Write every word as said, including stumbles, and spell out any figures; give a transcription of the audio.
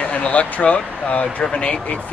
An electrode uh, driven eight, eight feet.